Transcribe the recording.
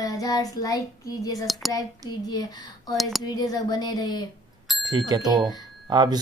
1000 like कीजिए, subscribe कीजिए और इस वीडियो से बने रहिए। ठीक है, तो आप।